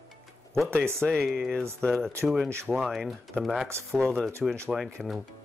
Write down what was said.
What they say is that a 2-inch line, the max flow that a 2-inch line can